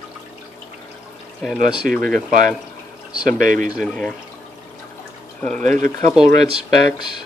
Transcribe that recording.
And let's see if we can find some babies in here. So there's a couple red specks.